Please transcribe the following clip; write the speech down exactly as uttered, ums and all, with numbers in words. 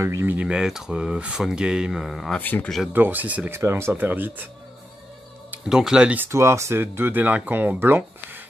huit millimètres, euh, Phone Game, euh, un film que j'adore aussi, c'est L'expérience interdite. Donc là, l'histoire, c'est deux délinquants blancs.